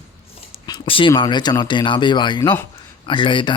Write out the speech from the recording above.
အရှိမှလည်းကျွန်တော်တင်ထားပေးပါပြီနော်အလွယ်တ